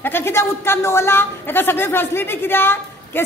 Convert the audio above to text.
हेका कित्याक उदकान दवरला? हेका सगळी फॅसिलिटी कित्याक?